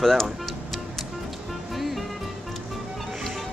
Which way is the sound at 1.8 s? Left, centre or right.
Centre.